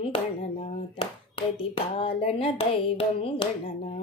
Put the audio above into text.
గణనాథ, ప్రతిపాలన దైవం గణనాథ.